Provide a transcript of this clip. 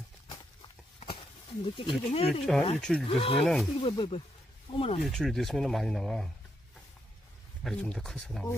늦게 좀 해야 되겠다. 일주일 됐으면은 이게 뭐야, 뭐야, 뭐야. 어머나. 일주일 됐으면은 많이 나와. 알이 좀 더 커서 나와.